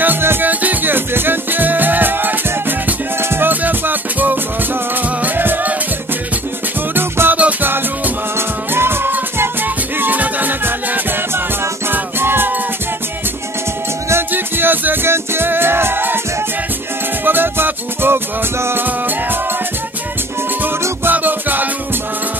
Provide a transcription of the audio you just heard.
Tudu kwa bokaluma.